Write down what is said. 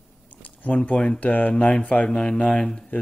1.9599